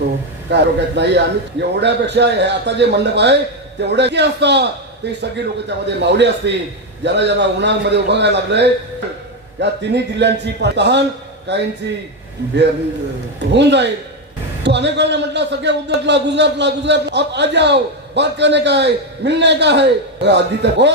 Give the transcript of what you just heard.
काय डोक्यात नाही. आम्ही एवढ्यापेक्षा हे आता जे मंडप आहे तेवढ्या की असता ते सगळी लोक त्यामध्ये मावली असती. ज्यांना ज्यांना उन्हामध्ये उभं राहायला लागलंय, या तिन्ही जिल्ह्यांची तहान काहींची होऊन जाईल. तो अनेक वेळा म्हटलं, सगळे उद्धटला, गुजरातला, गुजरातला, आप आ जाओ, बात करने का है, मिलने का है. आधी तर.